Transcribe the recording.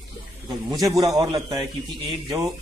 Because मुझे बुरा और लगता है क्योंकि एक जो